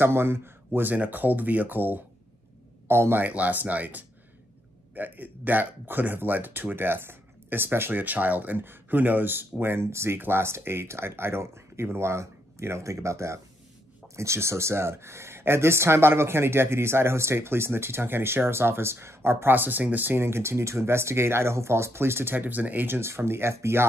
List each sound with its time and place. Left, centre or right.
0.0 s speech: right
0.9 s speech: right
2.9 s speech: right
3.2 s speech: right
8.0 s speech: right
20.2 s speech: right
22.9 s speech: right